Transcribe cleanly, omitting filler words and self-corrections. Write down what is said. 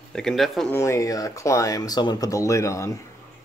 They can definitely climb, so I'm going to put the lid on.